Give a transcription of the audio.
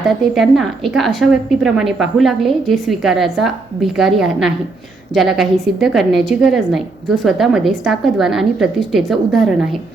आता ते त्यांना एका अशा व्यक्तीप्रमाणे पाहू लागले जे स्वीकाराचा भिकारी नाही, ज्याला काही सिद्ध करण्याची गरज नाही, जो स्वतःमध्येच ताकदवान आणि प्रतिष्ठेचं उदाहरण आहे.